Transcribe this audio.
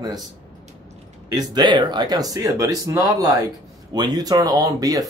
It's there, I can see it, but it's not like when you turn on BF.